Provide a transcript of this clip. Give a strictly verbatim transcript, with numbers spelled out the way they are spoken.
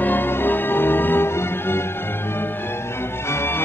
(no speech)